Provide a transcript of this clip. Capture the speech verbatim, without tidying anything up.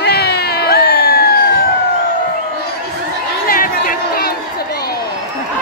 Let's get comfortable.